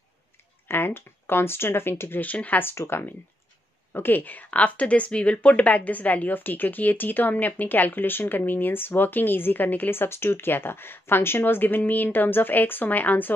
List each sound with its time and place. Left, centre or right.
0.7 s speech: left
2.2 s speech: left
2.6 s speech: left